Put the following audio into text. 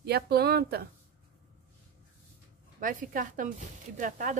E a planta vai ficar hidratada.